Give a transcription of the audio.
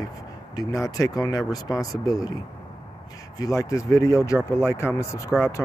Do not take on that responsibility. If you like this video, drop a like, comment, subscribe, turn